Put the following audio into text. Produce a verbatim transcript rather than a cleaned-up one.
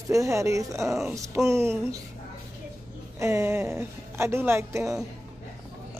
Still have these um, spoons, and I do like them.